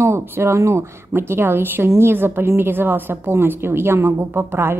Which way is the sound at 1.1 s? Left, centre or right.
Right.